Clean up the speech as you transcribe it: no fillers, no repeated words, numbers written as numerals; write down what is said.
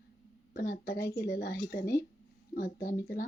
पण आत्ता काय केलेलं आहे त्याने, आता मी त्याला.